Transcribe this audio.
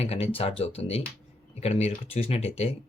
అనేది ఛార్జ్ అవుతుంది. ఇక్కడ మీరు చూసినట్టయితే.